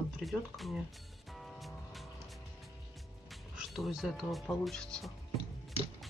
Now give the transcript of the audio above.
Он придет ко мне. Что из этого получится?